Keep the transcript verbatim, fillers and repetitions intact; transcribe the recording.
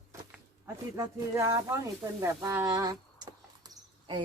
อาทิตย์ละเทื่อเพราะนี่เพิ่นแบบว่า